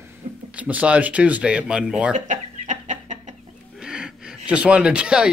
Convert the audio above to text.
It's Massage Tuesday at Munmore. Just wanted to tell you.